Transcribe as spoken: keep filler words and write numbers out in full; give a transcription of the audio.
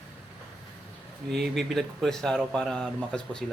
Ibibilad ko po sa araw para lumakas po sila.